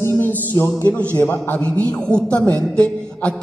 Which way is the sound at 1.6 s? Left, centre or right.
Centre.